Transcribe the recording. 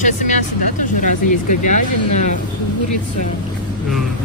Сейчас мясо, да, тоже разное есть? Говядина, курица.